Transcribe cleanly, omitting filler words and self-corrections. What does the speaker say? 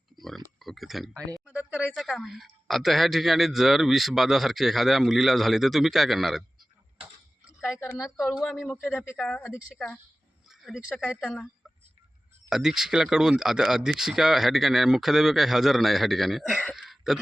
बरं, okay, thank you. मदत करायचं काम आहे. आता ह्या ठिकाणी जर विषबाधासारखी एखाद्या मुलीला झाली तर तुम्ही काय करणार आहेत? काय करणार, कळवू आम्ही मुख्याध्यापिका, अधीक्षिका, अधीक्षक आहेत त्यांना. अधीक्षिकाला कडवून, आता अधीक्षिका ह्या ठिकाणी आहे, मुख्याध्यापक काही हजर नाही ह्या ठिकाणी तर.